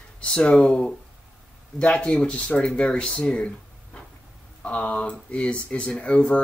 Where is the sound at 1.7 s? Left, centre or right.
Centre.